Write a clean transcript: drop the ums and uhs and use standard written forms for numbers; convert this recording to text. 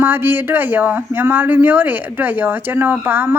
မာပြည်အတွက်ရော မြန်မာလူမျိုးတွေအတွက်ရော ကျွန်တော်ဘာမှ